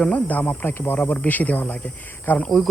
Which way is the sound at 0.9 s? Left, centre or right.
Left.